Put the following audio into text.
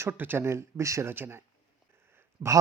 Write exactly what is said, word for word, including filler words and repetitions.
ছোট্ট চ্যানেল বিশ্বের রচনায়।